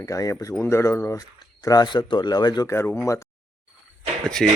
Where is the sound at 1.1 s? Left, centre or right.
Left.